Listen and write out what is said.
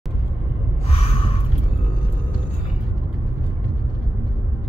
(no speech)